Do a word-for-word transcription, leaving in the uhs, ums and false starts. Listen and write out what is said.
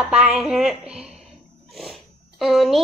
ไปฮะ เออนี่